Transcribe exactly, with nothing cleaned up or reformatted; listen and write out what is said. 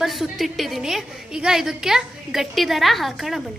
ಸುತ್ತಿಟ್ಟಿದ್ದೀನಿ. ಈಗ ಇದಕ್ಕೆ ಗಟ್ಟಿ ದಾರ ಹಾಕೋಣ ಬನ್ನಿ.